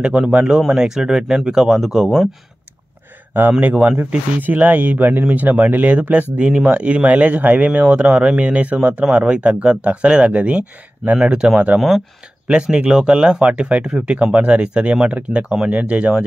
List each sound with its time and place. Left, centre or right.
0.1 s speech: centre
3.6 s speech: right